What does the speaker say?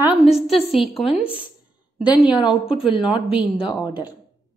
Have missed the sequence, then your output will not be in the order.